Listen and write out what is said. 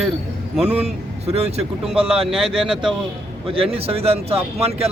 म्हणून सूर्यवंशी कुटुंबाला न्याय देण्यात यावं व ज्यांनी संविधानाचा अपमान केला.